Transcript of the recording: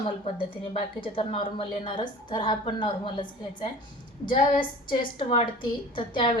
Normal पद्धतीने, बाकीचे तर नॉर्मल येणारच, तर हा पण नॉर्मलच घ्यायचा आहे. ज्यावेळेस चेस्ट वाढती तर त्यावेळेस.